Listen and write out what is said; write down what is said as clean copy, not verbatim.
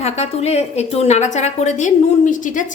ঢাকা তুলে একটু নাড়াচাড়া করে দিয়ে নুন মিষ্টিটা।